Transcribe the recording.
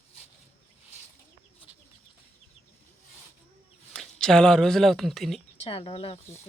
చాలా రోజులు అవుతుంది తిని. చాలా రోజులు అవుతుంది.